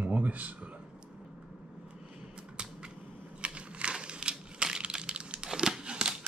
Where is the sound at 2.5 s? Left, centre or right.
Centre.